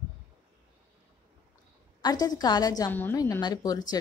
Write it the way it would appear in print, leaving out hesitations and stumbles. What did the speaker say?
அடுத்தது காலா ஜாமுனும் இந்த மாதிரி பொரிச்சு.